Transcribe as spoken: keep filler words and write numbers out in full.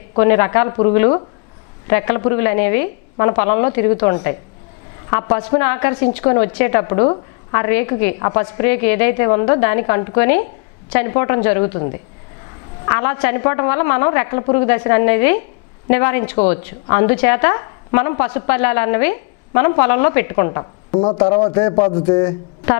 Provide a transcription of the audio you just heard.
కొన్ని రకాల పురుగులు, రెక్కల పురుగులు అనేవి మన పొలంలో తిరుగుతూ ఉంటాయి. ఆ పసుపును ఆకర్షించుకొని వచ్చేటప్పుడు ఆ రేకుకి, ఆ పసుపు రేకు ఏదైతే ఉందో దానికి అంటుకొని చనిపోవటం జరుగుతుంది. అలా చనిపోవటం వల్ల మనం రెక్కల పురుగు దశ అనేది నివారించుకోవచ్చు. అందుచేత మనం పసుపు పళ్ళాలు అన్నవి మనం పొలంలో పెట్టుకుంటాం. తర్వాత ఏ పద్ధతి?